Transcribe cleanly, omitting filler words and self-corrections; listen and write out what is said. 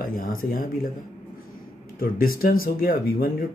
यहाँ से यहाँ भी लगा, तो डिस्टेंस हो गया v1 into.